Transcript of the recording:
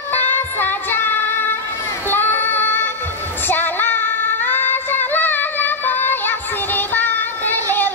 सजा। चला चला जाबो आशीर्वाद।